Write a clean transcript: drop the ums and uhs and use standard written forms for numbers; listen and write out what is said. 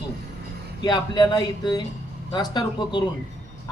की आपल्याला इथे रास्ता रोको करून.